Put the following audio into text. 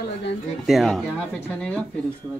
त्यहाँ। यहाँ पे छनेगा, फिर उसके बाद।